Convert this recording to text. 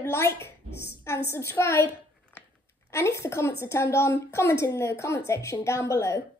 Like and subscribe. And if the comments are turned on, comment in the comment section down below.